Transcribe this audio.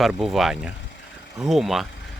Фарбування. Гума.